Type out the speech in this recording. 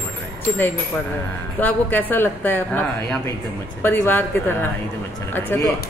चेन्नई में पढ़ रहे हैं। तो आपको कैसा लगता है अपना? हाँ, यहाँ पे एकदम अच्छा। परिवार की तरह। हाँ, एकदम अच्छा लगता है। अच्छा, तो।